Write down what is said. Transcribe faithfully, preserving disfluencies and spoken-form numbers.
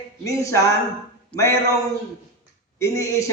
Minsan, mayroong iniisip.